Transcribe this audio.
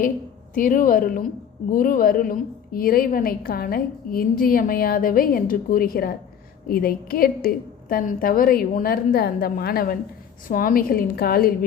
திருவருளும் குருவருளும் இறைவனை காண இன்றியமையாதவை என்று கூறுகிறார். இதை கேட்டு தன் தவறை உணர்ந்த அந்த மாணவன் சுவாமிகளின் காலில்.